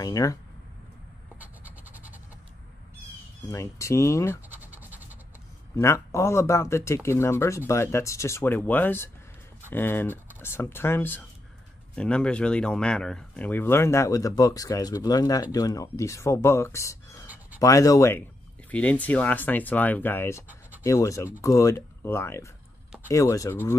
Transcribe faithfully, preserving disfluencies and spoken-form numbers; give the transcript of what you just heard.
Niner. nineteen. Not all about the ticket numbers, but that's just what it was. And sometimes the numbers really don't matter. And we've learned that with the books, guys. We've learned that doing these full books. By the way, if you didn't see last night's live, guys, it was a good live. It was a